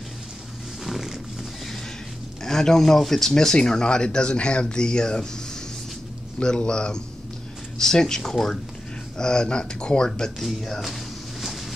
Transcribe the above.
I don't know if it's missing or not. It doesn't have the little cinch cord. Not the cord, but the